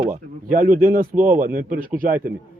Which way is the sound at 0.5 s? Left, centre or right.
Right.